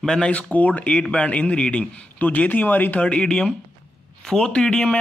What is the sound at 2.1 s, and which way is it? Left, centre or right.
Speech, left.